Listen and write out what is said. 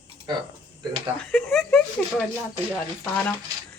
ആ, കേട്ടാ. വല്ലാത്ത ജാതി സാധനം.